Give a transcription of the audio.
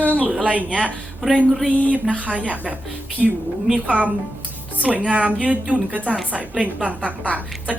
ง หรืออะไรอย่างเงี้ยเร่งรีบนะคะ อยากแบบผิวมีความสวยงามยืดหยุ่นกระจ่างใสเปล่งปลั่งต่างๆ จะ